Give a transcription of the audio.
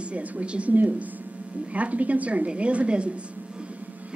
Is, which is news. You have to be concerned. It is a business.